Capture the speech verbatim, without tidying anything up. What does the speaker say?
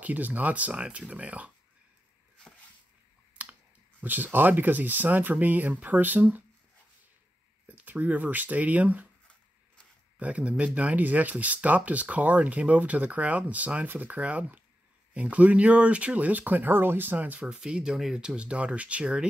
He does not sign through the mail, which is odd because he signed for me in person at Three Rivers Stadium back in the mid nineties. He actually stopped his car and came over to the crowd and signed for the crowd, including yours truly. There's Clint Hurdle. He signs for a fee donated to his daughter's charity.